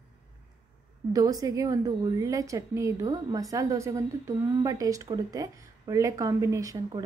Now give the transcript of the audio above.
ದೋಸೆಗೆ ಒಂದು ಒಳ್ಳೆ ಚಟ್ನಿ ಇದು. ಮಸಾಲೆ ದೋಸೆಗಂತೂ ತುಂಬ ಟೇಸ್ಟ್ ಕೊಡುತ್ತೆ, ಒಳ್ಳೆ ಕಾಂಬಿನೇಷನ್ ಕೂಡ.